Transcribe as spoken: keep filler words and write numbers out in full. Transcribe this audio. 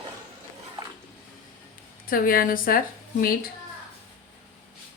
चवीनुसार मीठ.